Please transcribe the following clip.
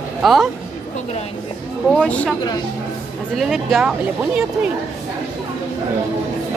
Hã? Ficou grande. Poxa. Muito grande. Mas ele é legal. Ele é bonito, hein? É.